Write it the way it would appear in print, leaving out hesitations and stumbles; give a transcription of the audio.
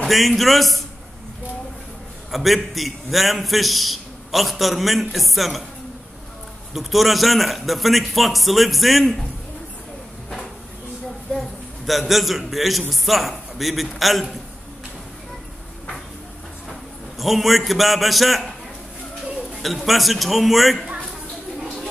Dangerous حبيبتي than fish، أخطر من السمك. دكتورة جنى، the fennec fox lives in the desert، بيعيشوا في الصحراء حبيبة قلبي. Homework بقى يا باشا، ال passage homework.